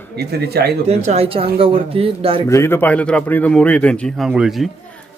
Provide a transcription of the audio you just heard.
इथं त्याची आई झोपली. त्यांच्या आईच्या अंगावरती डायरेक्ट. म्हणजे इथं पाहिलं तर आपण इथं मोरी आहे त्यांची आंघोळीची.